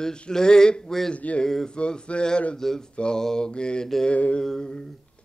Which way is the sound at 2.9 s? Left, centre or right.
Left.